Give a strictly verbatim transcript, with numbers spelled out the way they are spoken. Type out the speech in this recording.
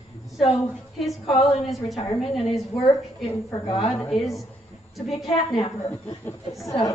So his call in his retirement and his work in for God is to be a catnapper. So.